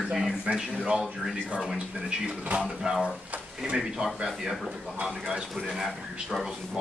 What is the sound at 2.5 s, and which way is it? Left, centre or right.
A man's voice, centre.